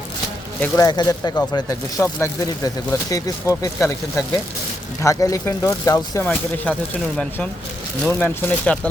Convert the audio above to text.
এগুলো 1000 টাকা অফারে থাকবে। সব লাক্সারি ড্রেস এগুলো, 3 piece 4 piece collection থাকবে। ঢাকা এলিফেন্ট রোড, গাউসিয়া মার্কেটের সাথে হচ্ছে নূর ম্যানশন। নূর ম্যানশনের চারতলা।